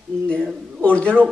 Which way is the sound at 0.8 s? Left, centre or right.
Left.